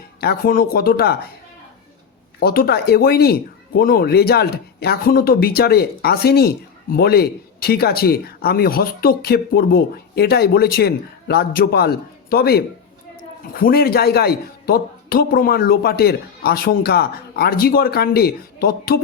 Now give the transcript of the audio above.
এখনও অতটা এগোয়নি, কোনো রেজাল্ট এখনও তো বিচারে আসেনি বলে ঠিক আছে, আমি হস্তক্ষেপ করব, এটাই বলেছেন রাজ্যপাল। তবে খুনের জায়গায় তথ্য প্রমাণ লোপাটের আশঙ্কা। আরজিকর কাণ্ডে তথ্য।